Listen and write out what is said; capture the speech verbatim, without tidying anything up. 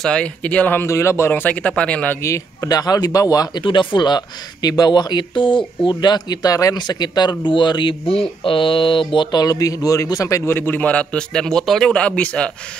Jadi alhamdulillah barongsai kita panen lagi. Padahal di bawah itu udah full, ah. Di bawah itu udah kita rent sekitar dua ribu eh, botol lebih, dua ribu sampai dua ribu lima ratus, dan botolnya udah habis, ah.